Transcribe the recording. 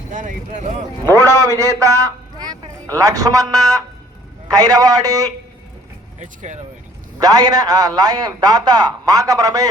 మూడవ విజేత లక్ష్మణ కైరవాడి, దాత మాకం రమేష్.